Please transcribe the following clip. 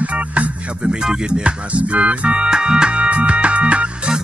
Helping me to get near my spirit.